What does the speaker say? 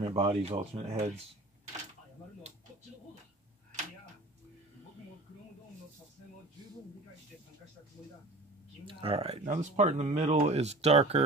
Bodies, alternate heads. Alright, now this part in the middle is darker.